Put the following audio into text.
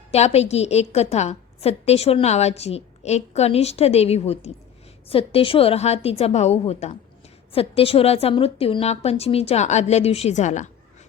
त्यापैकी एक कथा सत्तेश्वर नावाची एक कनिष्ठ देवी होती. सत्तेश्वर हा तिचा भाऊ होता. सत्तेश्वराचा मृत्यू नागपंचमीच्या आदल्या दिवशी झाला.